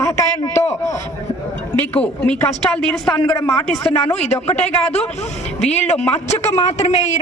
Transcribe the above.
సహకారంతో మీకు మీ కష్టాలు తీరుస్తానని కూడా మాటిస్తున్నాను. ఇది ఒక్కటే కాదు, వీళ్ళు మచ్చుకు మాత్రమే.